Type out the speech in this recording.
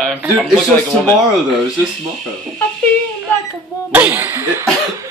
Dude, it's just tomorrow though. It's just tomorrow. I feel like a woman.